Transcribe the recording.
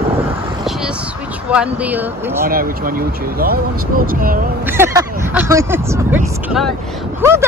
Choose which one do you... Which... I know which one you'll choose. I want a sports car. I want a sports car. Who